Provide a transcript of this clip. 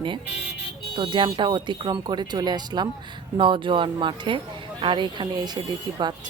তো জ্যামটা অতিক্রম করে চলে আসলাম নওজোয়ান মাঠে। আর এখানে এসে দেখি বাচ্চা।